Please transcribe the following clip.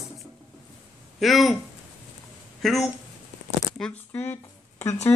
Help! Help! I'm stuck.